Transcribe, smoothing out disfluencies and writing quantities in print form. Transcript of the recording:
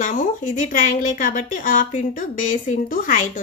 ఇది ట్రయాంగిలే కాబట్టి half into base into height.